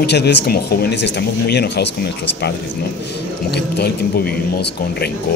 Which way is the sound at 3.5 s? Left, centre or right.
Left.